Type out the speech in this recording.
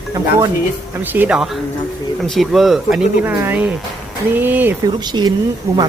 น้ำข้น น้ำชีสเหรอ น้ำชีส น้ำชีสเวอร์ อันนี้มีอะไร นี่ feel ลูกชิ้นหมูหมา